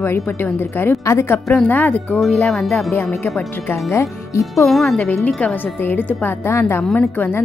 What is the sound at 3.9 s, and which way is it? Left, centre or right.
Speech, left.